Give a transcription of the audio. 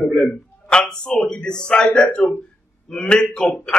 Problème. And so he decided to make compassion.